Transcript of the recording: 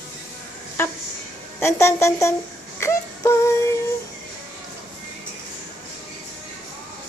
Up. Tan tan tan tan. Good boy.